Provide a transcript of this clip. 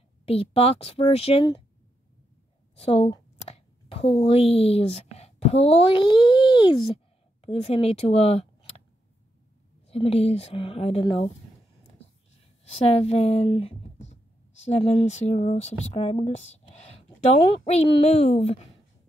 Beatbox version. So please, please, please hit me to a 70, I don't know, 770 subscribers. Don't remove.